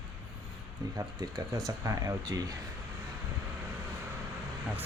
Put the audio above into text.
นี่ครับติดกับเครื่องซักผ้า LG.